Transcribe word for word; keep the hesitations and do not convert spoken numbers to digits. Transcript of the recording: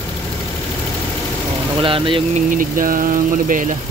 Oh, nawala na yung nginginig ng manubela.